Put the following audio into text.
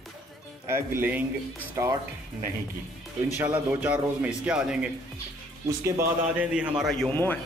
Egg laying start नहीं की, तो इंशाल्लाह 2-4 रोज़ में इसके आ जाएंगे। उसके बाद आ जाएंगे हमारा योमो है।